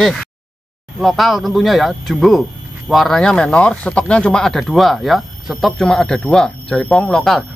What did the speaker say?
Lokal tentunya ya, jumbo. Warnanya menor, stoknya cuma ada dua ya. Stok cuma ada dua, jaipong lokal.